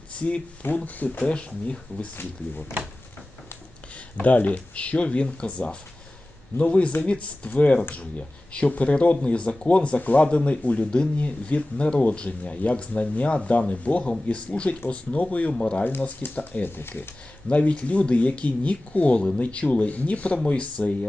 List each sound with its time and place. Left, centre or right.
0.1 s speech: left
1.2 s speech: left
4.2 s speech: left
15.8 s speech: left
17.5 s speech: left